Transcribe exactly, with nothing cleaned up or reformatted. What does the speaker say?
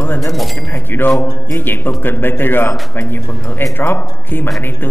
Lên đến một chấm hai triệu đô dưới dạng token bê tê rờ và nhiều phần thưởng airdrop khi mà anh em tương.